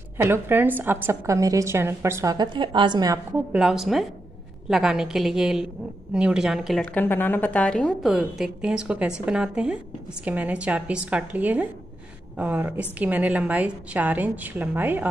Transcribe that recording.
Hello friends, आप सबका मेरे चैनल पर स्वागत है। आज मैं आपको ब्लाउज़ में लगाने के लिए न्यू डिज़ाइन के लटकन बनाना बता रही हूँ। तो देखते हैं इसको कैसे बनाते हैं। इसके मैंने 4 पीस काट लिए हैं और इसकी मैंने लंबाई 4 इंच लंबाई।